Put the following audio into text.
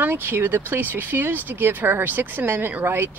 Donohue, the police refused to give her her Sixth Amendment right.